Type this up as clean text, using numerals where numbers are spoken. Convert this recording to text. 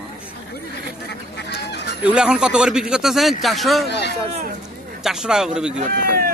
এগুলো এখন কত করে বিক্রি করতেছেন? 400 টাকা করে বিক্রি করতেছেন।